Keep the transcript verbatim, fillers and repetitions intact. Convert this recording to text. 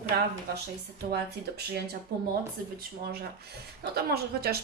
Poprawy Waszej sytuacji, do przyjęcia pomocy być może. No to może chociaż